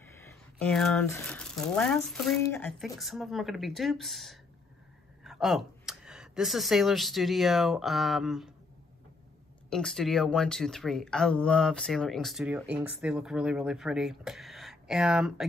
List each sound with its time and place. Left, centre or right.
0.6 s speech: centre
9.7 s speech: centre